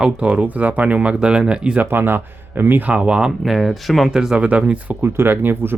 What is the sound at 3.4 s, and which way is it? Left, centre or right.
Speech, centre.